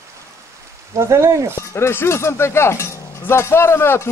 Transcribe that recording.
На зеления. Решил съм така. Затваряме я.